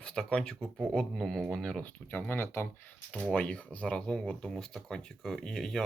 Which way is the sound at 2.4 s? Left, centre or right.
Left.